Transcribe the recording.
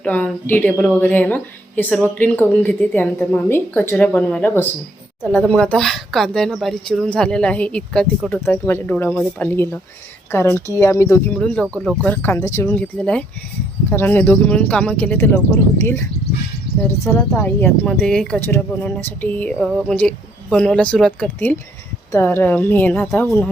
Tea table वगैरे आहे ना, हे सर्व क्लीन करून घेते. त्यानंतर मग आम्ही कचोऱ्या बनवायला बसू. चला तर मग आता कांदा आहे ना बारीक चिरून झालेला आहे. इतका तिखट होता की माझ्या डोळ्यामध्ये पाणी गेलं, कारण की आम्ही दोघी मिळून लवकर लवकर कांदा चिरून घेतलेला आहे, कारण हे दोघी मिळून कामं केले तर लवकर होतील. तर चला, तर आई आतमध्ये कचोऱ्या बनवण्यासाठी म्हणजे बनवायला सुरुवात करतील. तर मी आहे ना आता उन्हा.